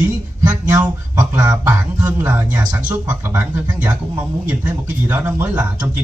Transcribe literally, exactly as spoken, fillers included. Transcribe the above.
Khác nhau, hoặc là bản thân là nhà sản xuất hoặc là bản thân khán giả cũng mong muốn nhìn thấy một cái gì đó nó mới lạ trong chương.